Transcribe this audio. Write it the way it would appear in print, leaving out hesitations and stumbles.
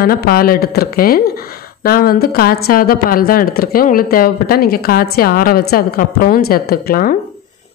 பால் எடுத்திருக்கேன். நான் வந்து காய்ச்சாத பால் தான் எடுத்திருக்கேன். உங்களுக்கு தேவைப்பட்டால் நீங்கள் காய்ச்சி ஆற வச்சு அதுக்கப்புறமும் சேர்த்துக்கலாம்.